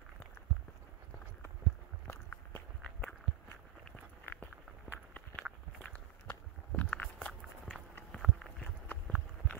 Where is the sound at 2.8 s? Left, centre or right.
Centre.